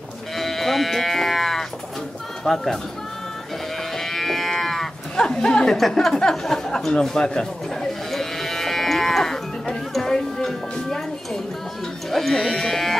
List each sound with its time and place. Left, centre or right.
0.4 s sheep: centre
2.4 s speech: centre
3.9 s music: centre
5.1 s speech: centre
5.8 s a sound: centre
12.1 s speech: centre